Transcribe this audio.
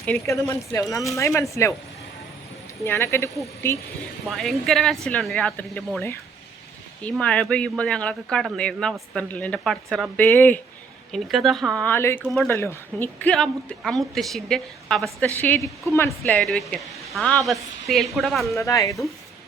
എനിക്കത് മനസ്സിലാവും, നന്നായി മനസ്സിലാവും. ഞാനൊക്കെ എന്റെ കുട്ടി ഭയങ്കര കരച്ചിലാണ് രാത്രിന്റെ മോളെ. ഈ മഴ പെയ്യുമ്പോൾ ഞങ്ങളൊക്കെ കടന്നിരുന്ന അവസ്ഥ ഉണ്ടല്ലോ എന്റെ പടച്ച റബ്ബേ, എനിക്കത് ആലോചിക്കുമ്പോൾ ഉണ്ടല്ലോ എനിക്ക് ആ മുത്തശ്ശിന്റെ അവസ്ഥ ശരിക്കും മനസ്സിലായൊരു വ്യക്തിയാണ്. ആ അവസ്ഥയിൽ കൂടെ വന്നതായതും.